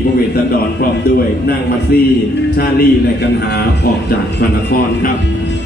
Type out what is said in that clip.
พระเวสสันดรพร้อมด้วยนางมัทรีชาลีและกันหาออกจากพระนครครับ